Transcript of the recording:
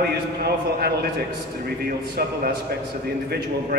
We use powerful analytics to reveal subtle aspects of the individual brain.